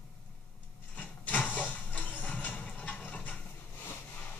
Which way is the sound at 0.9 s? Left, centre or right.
Left.